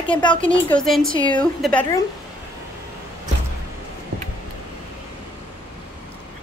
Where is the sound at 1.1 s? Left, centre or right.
Centre.